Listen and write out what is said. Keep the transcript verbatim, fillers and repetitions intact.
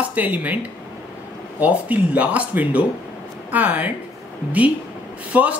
Element of the last window and the first.